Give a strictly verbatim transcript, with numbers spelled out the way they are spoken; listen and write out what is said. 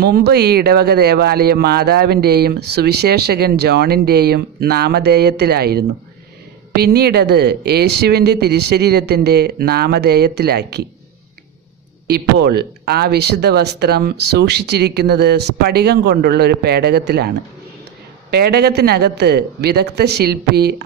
മുമ്പ് ഈ ഇടവക ദേവാലയം മാതാവിന്റെയും സുവിശേഷകൻ ജോണിന്റെയും നാമധേയത്തിലായിരുന്നു. പിന്നീടത് യേശുവിന്റെ തിരുശരീരത്തിന്റെ നാമധേയത്തിലാക്കി. ഇപ്പോൾ ആ വിശുദ്ധ വസ്ത്രം സൂക്ഷിച്ചിരിക്കുന്നത് സ്ഫടികം കൊണ്ടുള്ള ഒരു പേടകത്തിലാണ്. പേടകത്തിനകത്ത് വിദഗ്ധ ശില്പി.